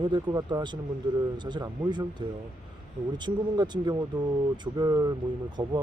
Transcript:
방해될 것 같다 하시는 분들은 사실 안 모이셔도 돼요. 우리 친구분 같은 경우도 조별 모임을 거부하고.